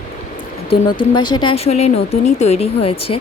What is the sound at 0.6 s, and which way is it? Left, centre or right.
Speech, centre.